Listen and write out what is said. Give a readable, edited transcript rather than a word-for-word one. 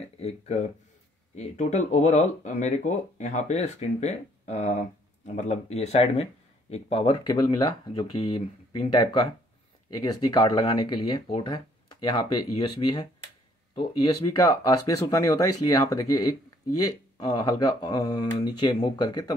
एक total overall मेरे को यहाँ पे स्क्रीन पे मतलब ये साइड में एक पावर केबल मिला जो कि पिन टाइप का है, एक SD card लगाने के लिए पोर्ट है, यहाँ पे USB है। तो USB का स्पेस उतना नहीं होता, इसलिए यहाँ पे देखिए एक ये हल्का नीचे मूव करके तब।